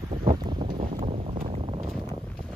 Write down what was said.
(no speech)